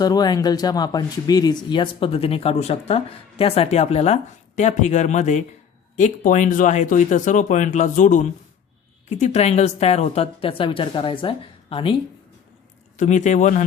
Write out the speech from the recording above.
सर्व अँगलच्या मापांची बेरीज याच पद्धतीने काढू शकता. त्यासाठी आपल्याला त्या फिगरमध्ये एक पॉईंट जो आहे तो इथं सर्व पॉईंटला जोडून किती ट्रायंगल्स तयार होतात त्याचा विचार करायचा आहे आणि तुम्ही ते वन.